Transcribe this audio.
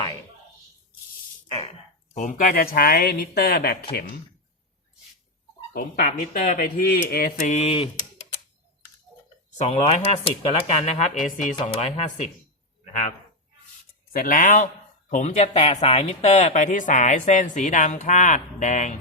ร่ ผมก็จะใช้มิเตอร์แบบเข็ม ผมปรับมิเตอร์ไปที่ AC 250 ก็แล้วกันนะครับ AC 250 นะครับ เสร็จแล้วผมจะแตะสายมิเตอร์ไปที่สายเส้นสีดำคาดแดง